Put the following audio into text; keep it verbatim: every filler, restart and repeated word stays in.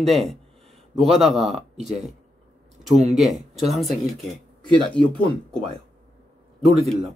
근데 노가다가 이제 좋은 게 저는 항상 이렇게 귀에다 이어폰 꼽아요. 노래 들으려고.